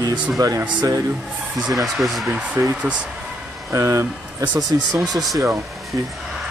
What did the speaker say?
Estudarem a sério, fizerem as coisas bem feitas, essa ascensão social que